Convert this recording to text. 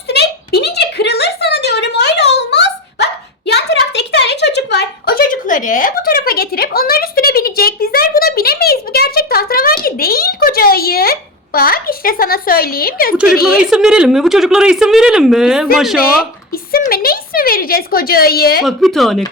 Üstüne binince kırılır sana diyorum, öyle olmaz. Bak, yan tarafta iki tane çocuk var. O çocukları bu tarafa getirip onların üstüne binecek. Bizler buna binemeyiz. Bu gerçek tahterevalli değil koca ayı. Bak işte sana söyleyeyim, göstereyim. Bu çocuklara isim verelim mi? Bu çocuklara isim verelim mi? Maşa. İsim mi? İsim mi? Ne ismi vereceğiz koca ayı? Bak bir tane.